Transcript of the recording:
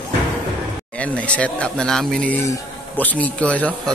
Ayan, na-set up na namin ni Boss Miko. So.